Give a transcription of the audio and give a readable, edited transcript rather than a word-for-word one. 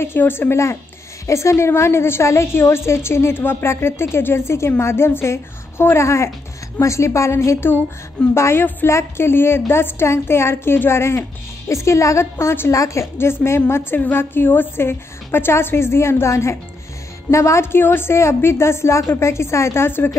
की ओर से मिला है। इसका निर्माण निदेशालय की ओर से चिन्हित व प्राकृतिक एजेंसी के माध्यम से हो रहा है। मछली पालन हेतु बायोफ्लॉक के लिए 10 टैंक तैयार किए जा रहे हैं। इसकी लागत 5 लाख है, जिसमें मत्स्य विभाग की ओर से 50% अनुदान है। नाबार्ड की ओर से अब भी 10 लाख रुपए की सहायता स्वीकृत।